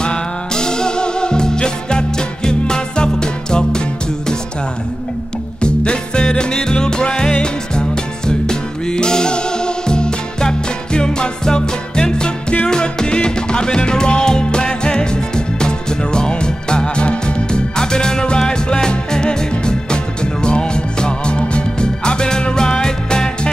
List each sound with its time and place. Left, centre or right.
0.0 s music: left
5.6 s music: left